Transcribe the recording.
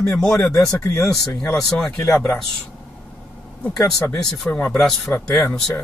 Memória dessa criança em relação àquele abraço. Não quero saber se foi um abraço fraterno, se